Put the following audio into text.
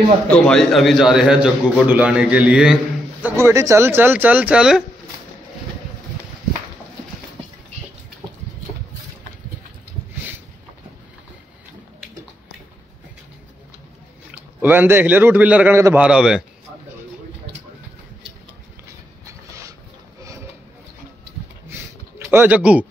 तो भाई अभी जा रहे हैं जग्गू को ढुलाने के लिए। जग्गू बेटी चल चल चल चल। वैन देख लिया रूट बिल्लर करने तो बाहर आवे। ओए जग्गू।